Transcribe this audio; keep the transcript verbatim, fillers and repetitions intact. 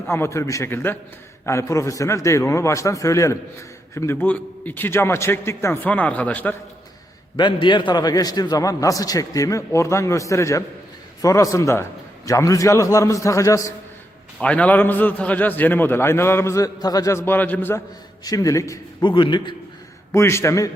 Amatör bir şekilde. Yani profesyonel değil, onu baştan söyleyelim. Şimdi bu iki cama çektikten sonra arkadaşlar, ben diğer tarafa geçtiğim zaman nasıl çektiğimi oradan göstereceğim. Sonrasında cam rüzgarlıklarımızı takacağız. Aynalarımızı da takacağız. Yeni model aynalarımızı takacağız bu aracımıza. Şimdilik bugünlük bu işlemi